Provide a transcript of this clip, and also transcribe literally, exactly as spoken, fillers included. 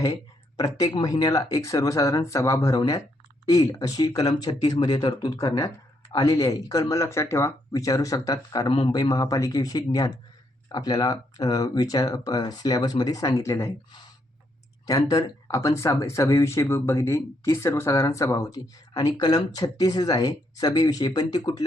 आहे. प्रत्येक महिन्याला एक सर्वसाधारण सभा भरवण्यात येईल अशी कलम छत्तीसमध्ये तरतूद करण्यात आलेली आहे. कलम लक्षात ठेवा, विचारू शकतात, कारण मुंबई महापालिकेविषयी ज्ञान आपल्याला विचार सिलेबसमध्ये सांगितलेलं आहे. त्यानंतर आपण सभे सभेविषयी बघितली, ती सर्वसाधारण सभा होती आणि कलम छत्तीसच आहे सभेविषयी, पण ती कुठल्या